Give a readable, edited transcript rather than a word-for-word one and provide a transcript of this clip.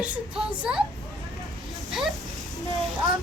Pazar hep.